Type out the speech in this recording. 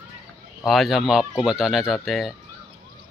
आज हम आपको बताना चाहते हैं।